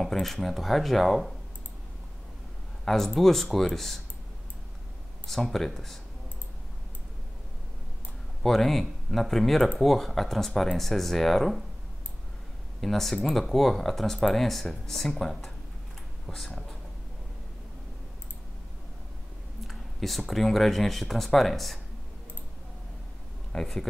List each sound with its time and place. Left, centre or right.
0.0 s speech: centre
2.8 s speech: centre
5.2 s speech: centre
8.4 s speech: centre
12.8 s speech: centre
19.7 s speech: centre
23.5 s speech: centre